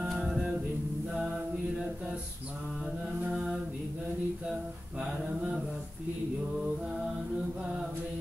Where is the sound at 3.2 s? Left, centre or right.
Centre.